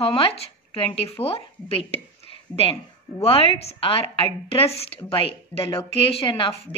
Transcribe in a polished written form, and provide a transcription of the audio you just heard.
How much? 24 bit. Then words are addressed by the location of